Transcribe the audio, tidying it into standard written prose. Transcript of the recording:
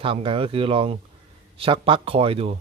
ทำกันก็คือลอง ชักปลั๊กคอยดู